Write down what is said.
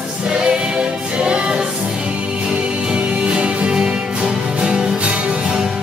State, Tennessee.